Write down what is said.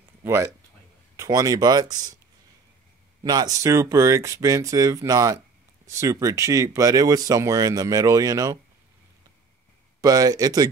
what, 20 bucks? Not super expensive, not super cheap, but it was somewhere in the middle, you know? But it's a